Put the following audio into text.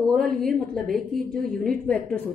Overall ये मतलब है कि जो यूनिट वेक्टर्स।